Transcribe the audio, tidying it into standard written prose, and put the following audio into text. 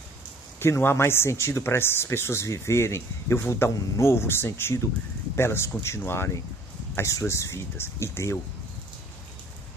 Que não há mais sentido para essas pessoas viverem. Eu vou dar um novo sentido para elas continuarem as suas vidas. E deu.